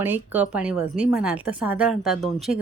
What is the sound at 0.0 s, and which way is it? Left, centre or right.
A woman's voice, centre.